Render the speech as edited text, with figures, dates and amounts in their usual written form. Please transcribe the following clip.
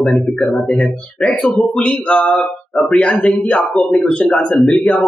Benefit करवाते हैं, right. So hopefully Priyansh Jain ji आपको अपने क्वेश्चन का आंसर मिल गया।